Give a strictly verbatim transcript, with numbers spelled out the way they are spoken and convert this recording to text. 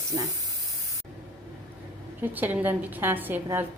Reçelimden bir kaseye biraz.